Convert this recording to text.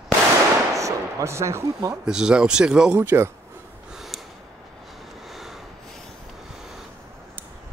Zo, maar ze zijn goed, man. Dus ze zijn op zich wel goed, ja.